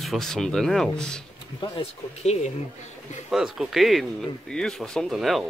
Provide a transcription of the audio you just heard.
For something else. But it's cocaine. But it's cocaine used for something else.